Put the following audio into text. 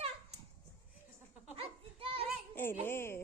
এই রে।